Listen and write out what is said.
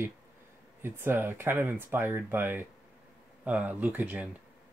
It's kind of inspired by Leucogen.